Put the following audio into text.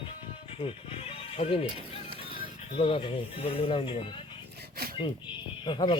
हा की नाही? बघ आता, हे बघ, लावून दे बघ. हा बघ.